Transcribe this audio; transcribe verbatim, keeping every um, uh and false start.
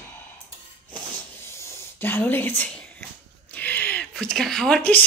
ভালো লেগেছে ফুচকা খাওয়ার কি।